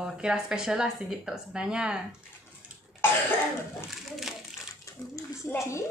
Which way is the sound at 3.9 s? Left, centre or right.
Centre.